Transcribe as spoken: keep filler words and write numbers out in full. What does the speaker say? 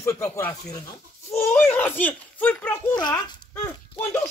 Foi procurar a feira, não? Fui, Rosinha, fui procurar. Ah, quando eu